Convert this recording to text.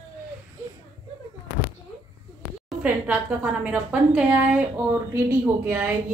Friend, रात का खाना मेरा बन गया है और रेडी हो गया है।